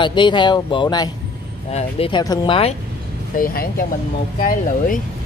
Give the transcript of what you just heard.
Đi theo bộ này, đi theo thân máy thì hãng cho mình một cái lưỡi.